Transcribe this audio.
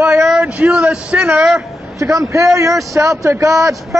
I urge you, the sinner, to compare yourself to God's